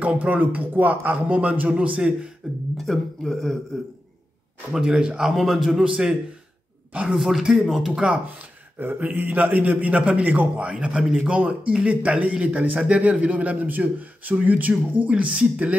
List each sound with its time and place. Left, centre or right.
0.0 s speech: right
2.4 s beatboxing: centre
2.8 s a man's voice: centre
4.7 s speech: centre
5.3 s a man's voice: centre; by 7.2 s right
7.2 s speech: centre
8.7 s speech: right